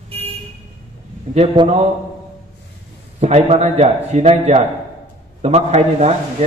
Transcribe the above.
Hingkhe bono sai manai jat, sinai jat, twma khaini na, hingkhe.